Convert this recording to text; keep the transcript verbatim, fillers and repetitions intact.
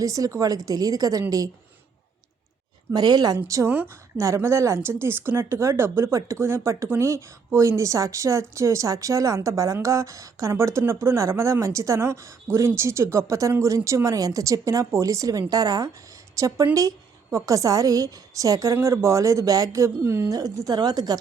పోలీసులకు వాళ్ళకి తెలియదు కదండి. మరే లంచం నర్మద లంచం తీసుకున్నట్టుగా డబ్బులు పట్టుకుని పట్టుకుని పోయింది. సాక్ష్య సాక్ష్యాలు అంత బలంగా కనబడుతున్నప్పుడు నర్మద మంచితనం గురించి, గొప్పతనం గురించి మనం ఎంత చెప్పినా పోలీసులు వింటారా చెప్పండి? ఒక్కసారి శేఖరం గారు బాగోలేదు బ్యాగ్ తర్వాత.